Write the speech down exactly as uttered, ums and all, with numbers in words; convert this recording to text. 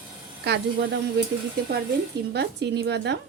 কাজু বাদামও বেটে দিতে পারবেন কিংবা চিনি বাদাম।